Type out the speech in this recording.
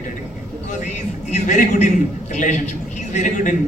Because he's very good in relationship, he's very good in.